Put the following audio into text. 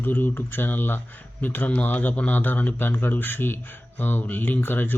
YouTube चॅनलला. मित्रांनो, आज आपण आधार आणि पॅन कार्डविषयी लिंक करायची.